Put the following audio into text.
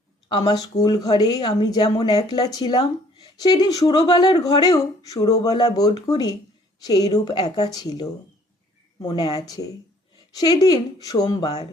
আমার স্কুল ঘরে আমি যেমন একলা ছিলাম, সেদিন সুরবালার ঘরেও সুরবালা বোধ করি সেইরূপ একা ছিল। মনে আছে, সেদিন সোমবার।